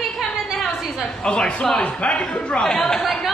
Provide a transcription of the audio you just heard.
He come in the house, he's like, I was like, somebody's back in the driveway. And I was like, no,